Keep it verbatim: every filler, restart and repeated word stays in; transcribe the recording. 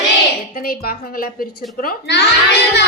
எத்தனை பாகங்களா பிரிச்சிருக்கிறோம்? நான்கு.